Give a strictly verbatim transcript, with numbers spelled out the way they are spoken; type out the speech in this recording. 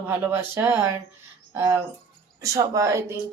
ভালোবাসা। আর সবাই দিন।